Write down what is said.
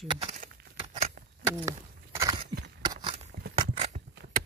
โอ้